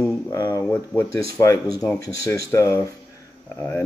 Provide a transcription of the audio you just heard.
What this fight was going to consist of. And